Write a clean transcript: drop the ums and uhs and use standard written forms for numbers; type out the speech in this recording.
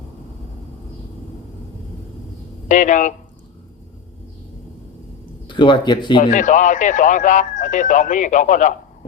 41 คือว่า 741 เอา 42 เอา 42 ซะ เอา 42 ผู้หญิงสองคนเนาะ